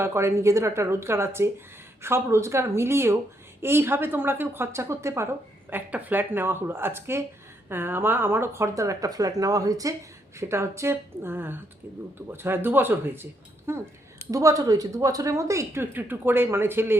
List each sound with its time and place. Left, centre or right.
0.0 s a woman's voice: right
5.7 s a woman's voice: right
10.5 s a woman's voice: right
14.3 s speech: right
15.8 s a woman's voice: right